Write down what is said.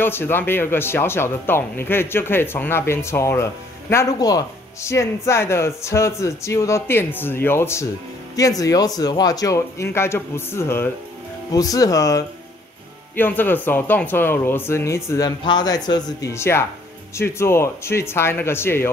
油尺那边有一个小小的洞，你就可以从那边抽了。那如果现在的车子几乎都电子油尺，电子油尺的话，就应该就不适合用这个手动抽油螺丝，你只能趴在车子底下去拆那个卸油。